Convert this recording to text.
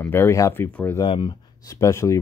I'm very happy for them, especially